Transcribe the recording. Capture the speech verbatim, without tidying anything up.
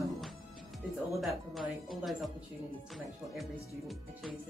It's all about providing all those opportunities to make sure every student achieves.